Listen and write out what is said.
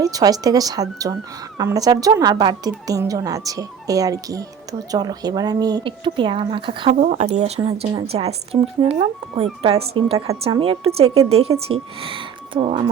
ওই 6 থেকে 7 জন, আমরা 4 জন আর বাড়তির 3 জন আছে, এই আর কি। তো চলো এবার আমি একটু পেয়ারা মাখা খাবো। আর রিয়া সোনার জন্য যে আইসক্রিম কিনে নিলাম, ও একটু আইসক্রিমটা খাচ্ছে, আমি একটু চেখে দেখেছি। তো।